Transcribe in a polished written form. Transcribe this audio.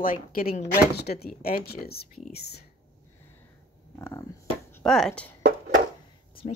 Like getting wedged at the edges piece. But it's making